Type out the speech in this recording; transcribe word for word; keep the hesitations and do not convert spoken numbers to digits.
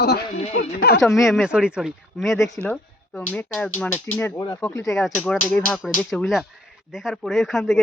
আচ্ছা মেয়ে মেয়ে সরি সরি মেয়ে দেখছিল। তো মেয়েটা মানে টিনের ফকলিটা আছে গোড়া থেকে এইভাবে করে দেখছে, বুঝলা? দেখার পরে ওখান থেকে।